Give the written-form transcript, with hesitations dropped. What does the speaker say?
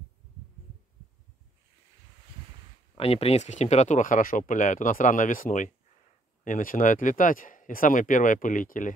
Они при низких температурах хорошо опыляют. У нас рано весной они начинают летать. И самые первые опылители.